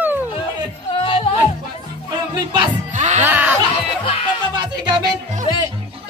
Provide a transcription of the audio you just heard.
Limpas! Pababasi gamit!